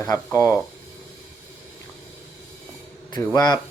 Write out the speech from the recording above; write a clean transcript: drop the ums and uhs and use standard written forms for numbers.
ครับก็ ถือว่า